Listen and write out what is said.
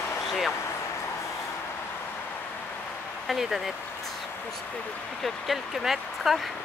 Géant. Allez Danette, plus que quelques mètres.